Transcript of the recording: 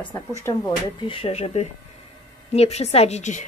Teraz napuszczam wodę, piszę, żeby nie przesadzić.